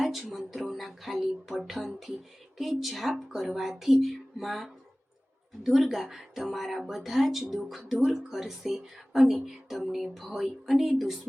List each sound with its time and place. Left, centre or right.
0.0 s music: centre
2.6 s speech: centre